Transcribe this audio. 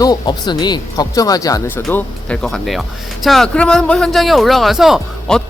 없으니 걱정하지 않으셔도 될 것 같네요. 자, 그러면 한번 현장에 올라가서.